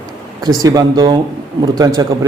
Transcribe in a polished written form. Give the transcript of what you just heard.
ख्रिस्ती बांधव मृतांच्या कबरी.